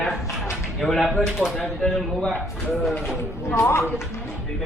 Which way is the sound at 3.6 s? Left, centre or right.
Left.